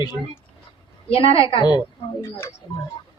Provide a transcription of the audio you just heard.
येणार आहे का? हो.